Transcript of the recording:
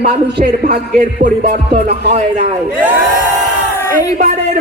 মানুষের ভাগ্যের পরিবর্তন হয় নাই। এইবারের।